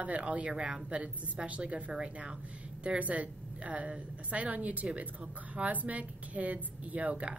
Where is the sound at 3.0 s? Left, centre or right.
Right.